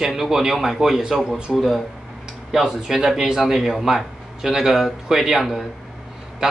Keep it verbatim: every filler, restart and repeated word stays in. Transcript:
如果你有买过野兽国出的钥匙圈，在便利商店也有卖，就那个会亮的。刚。